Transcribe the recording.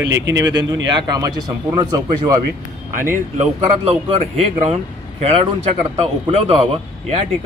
लेखी निवेदन देऊन या कामाची संपूर्ण चौकशी व्हावी आणि लवकरात लवकर हे ग्राउंड खेळाडूंच्या करता उपलब्ध व्हावं. या ठिकाणी.